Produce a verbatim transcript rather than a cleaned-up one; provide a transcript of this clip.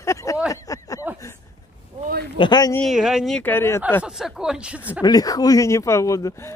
Ой, ой, ой, Гони, гони, карета. А що це кончиться? В лихую непогоду.